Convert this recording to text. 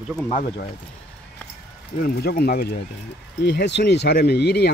무조건 막아줘야 돼. 이걸 무조건 막아줘야 돼. 이 해순이 자라면 일이.